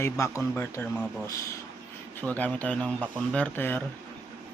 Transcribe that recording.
Buck converter mga boss. So gagamit tayo ng buck converter.